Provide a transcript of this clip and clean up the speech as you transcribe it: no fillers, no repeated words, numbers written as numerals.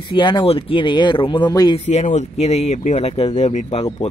ஈஸியான ஒரு கீரையை, ரொம்ப ரொம்ப ஈஸியான ஒரு கீரையை எப்படி வளர்க்குறது அப்படின்னு பார்க்க போகிறோம்.